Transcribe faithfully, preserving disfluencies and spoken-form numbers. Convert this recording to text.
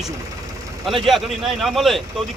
અને જ્યાં ઘડી ન્યાય ના મળે તો.